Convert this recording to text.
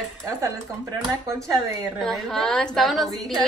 Hasta les compré una colcha de Rebelde. Ajá, estábamos